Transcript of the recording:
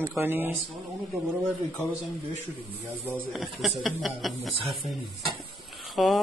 می‌کنی؟ دستمال اونو دوباره باید ریکا بزنیم بشوریم دیگه، از لحاظ اقتصادی مقرون به صرفه نیست. خب.